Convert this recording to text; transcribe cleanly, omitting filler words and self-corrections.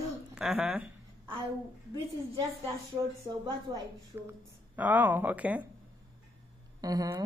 This is just a short, so that's why it's short. Oh, okay.